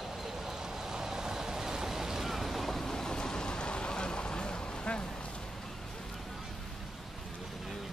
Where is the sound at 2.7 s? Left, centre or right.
Centre; by 5.1 s left.